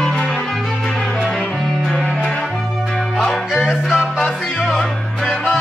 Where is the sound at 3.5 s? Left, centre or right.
Centre.